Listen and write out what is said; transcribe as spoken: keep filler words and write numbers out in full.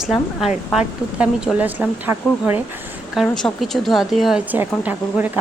আসলাম। আর part টুতে আমি চলে আসলাম ঠাকুর ঘরে, কারণ সব কিছু ধোয়াধুয়ি হয়েছে, এখন ঠাকুর ঘরে।